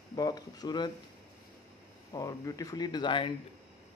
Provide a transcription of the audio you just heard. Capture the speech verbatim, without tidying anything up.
बहुत खूबसूरत और ब्यूटीफुली डिज़ाइंड।